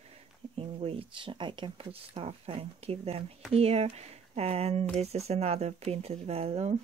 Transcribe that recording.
in which I can put stuff and keep them here. And this is another printed vellum.